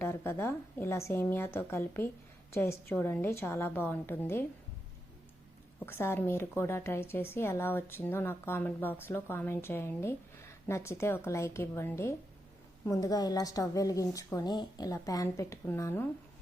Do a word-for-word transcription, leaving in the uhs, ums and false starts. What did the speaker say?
కదా, ఇలా సేమియాతో కలిపి చేసి చూడండి, చాలా బాగుంటుంది. ఒకసారి మీరు కూడా ట్రై చేసి ఎలా వచ్చిందో నాకు కామెంట్ బాక్స్లో కామెంట్ చేయండి. నచ్చితే ఒక లైక్ ఇవ్వండి. ముందుగా ఇలా స్టవ్ వెలిగించుకొని ఇలా ప్యాన్ పెట్టుకున్నాను.